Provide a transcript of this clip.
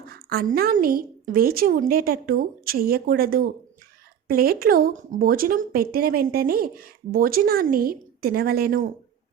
అన్నాన్ని వేచి ఉండేటట్టు చెయ్యకూడదు. ప్లేట్లో భోజనం పెట్టిన వెంటనే భోజనాన్ని తినవలెను.